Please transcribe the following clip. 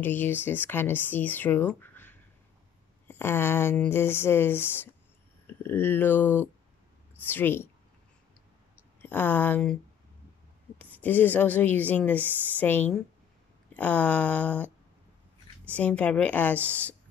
To use this kind of see-through, and this is look 3. This is also using the same fabric as